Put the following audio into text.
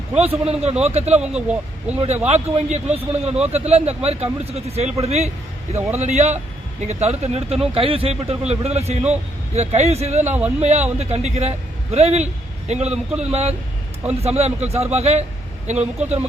Close பண்ணுங்கிற நோக்கத்தில் உங்களுடைய வாக்கு வங்கியை குளோஸ் பண்ணுங்கிற நோக்கத்தில் இந்த மாதிரி கம்யூனிஸ்ட் கட்சி செயல்படுது. இதை உடனடியாக நீங்க தடுத்து நிறுத்தணும், கைது செய்யப்பட்டவர்களை விடுதலை செய்யணும். இதை கைது செய்ததை நான் வன்மையா வந்து கண்டிக்கிறேன். விரைவில் எங்களது முக்குலத்தோர் வந்து சமுதாய மக்கள் சார்பாக எங்களது முக்குலத்தோர்.